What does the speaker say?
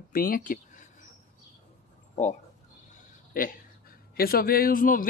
Bem aqui. Ó. Resolver aí os